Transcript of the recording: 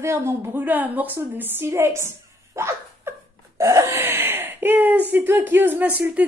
En brûlant un morceau de silex. Et c'est toi qui oses m'insulter.